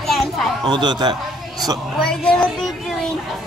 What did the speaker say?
Yeah, I'm sorry. We'll do it that. So we're gonna be doing.